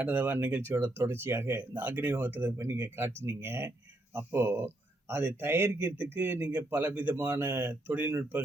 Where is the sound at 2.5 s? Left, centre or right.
Right.